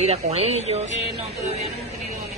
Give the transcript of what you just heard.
Con ellos. No, todavía no hemos tenido.